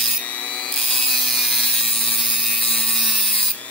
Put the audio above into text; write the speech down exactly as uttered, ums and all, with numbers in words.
(no speech)